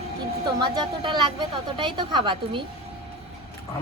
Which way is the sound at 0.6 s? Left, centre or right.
Centre.